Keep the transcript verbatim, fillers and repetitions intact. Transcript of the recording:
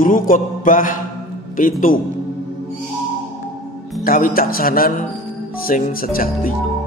Juru khotbah pitu. Kawicaksanan sing sejati.